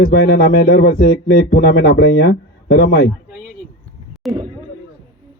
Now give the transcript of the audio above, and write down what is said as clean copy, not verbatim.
ભાઈના નામે દર વર્ષે એક ને એક ટુર્નામેન્ટ આપણે અહીંયા રમાય.